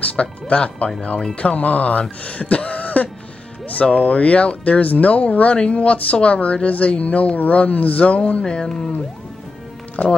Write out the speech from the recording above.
Expected that by now. I mean, come on. So, yeah, there's no running whatsoever. It is a no-run zone, and how do